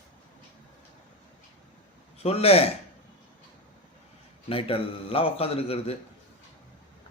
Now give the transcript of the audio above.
சொல்லு. நைட்டெல்லாம் உட்காந்துருக்கிறது.